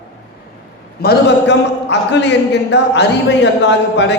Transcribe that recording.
மறுபக்கம் அக்ல் என்கின்ற அறிவை அல்லாஹ்.